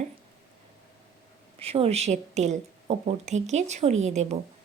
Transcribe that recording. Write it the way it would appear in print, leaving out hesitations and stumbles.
সর্ষের তেল ওপর থেকে ছড়িয়ে দেব।